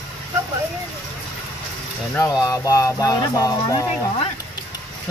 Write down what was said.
Rồi nó bò bò bò bò bò, nó thấy rõ.